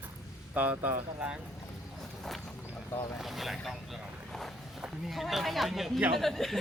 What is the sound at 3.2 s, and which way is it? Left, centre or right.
Speech, centre.